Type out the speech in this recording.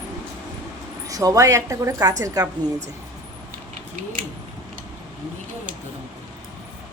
সবাই একটা করে কাচের কাপ নিয়েছে। কি?